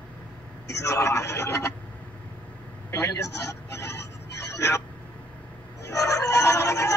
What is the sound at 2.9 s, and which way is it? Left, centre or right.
Vehicle, left.